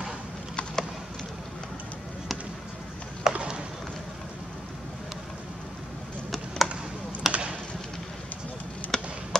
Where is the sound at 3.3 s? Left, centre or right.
Right.